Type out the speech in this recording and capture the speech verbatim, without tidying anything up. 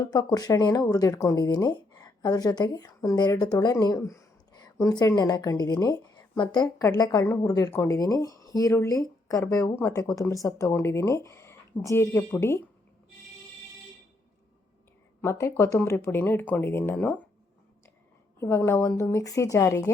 ಸ್ವಲ್ಪ ಕುರ್ಷಣಿಯನ್ನು ಹುರಿದಿಟ್ಕೊಂಡಿದ್ದೀನಿ. ಅದ್ರ ಜೊತೆಗೆ ಒಂದೆರಡು ತೊಳೆ ನೀವು ಹುಣಸೆಹಣ್ಣನ್ನು ಹಾಕೊಂಡಿದ್ದೀನಿ. ಮತ್ತು ಕಡಲೆಕಾಳನ್ನು ಹುರಿದಿಟ್ಕೊಂಡಿದ್ದೀನಿ. ಈರುಳ್ಳಿ, ಕರಿಬೇವು ಮತ್ತು ಕೊತ್ತಂಬರಿ ಸೊಪ್ಪು ತೊಗೊಂಡಿದ್ದೀನಿ. ಜೀರಿಗೆ ಪುಡಿ ಮತ್ತು ಕೊತ್ತಂಬರಿ ಪುಡಿನೂ ಇಟ್ಕೊಂಡಿದ್ದೀನಿ ನಾನು. ಇವಾಗ ನಾವೊಂದು ಮಿಕ್ಸಿ ಜಾರಿಗೆ.